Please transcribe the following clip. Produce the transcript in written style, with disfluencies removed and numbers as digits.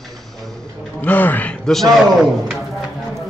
All right. This No.